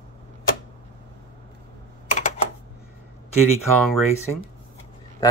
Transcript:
Diddy Kong Racing.